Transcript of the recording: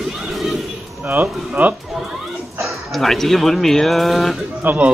Ja. Veit ikke hvor mye av.